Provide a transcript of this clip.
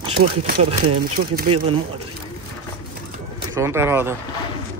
شو وقت فرخين شو وقت بيضن ما أدري. شلون طير هذا؟